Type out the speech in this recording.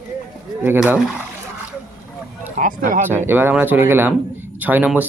রেখে দাও। আচ্ছা, এবার আমরা চলে গেলাম 6 নম্বর।